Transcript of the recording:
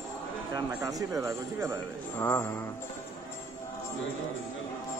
क्या नक्काशी ले रहा है, कुछ कर रहा है? हाँ हाँ।